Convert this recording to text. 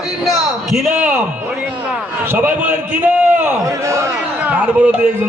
কি নাম? সবাই বলেন কি নাম? তারপরে দু একজন।